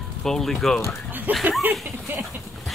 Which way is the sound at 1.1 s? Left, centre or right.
Right.